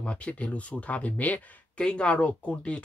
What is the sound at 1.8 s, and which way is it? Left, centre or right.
Speech, centre.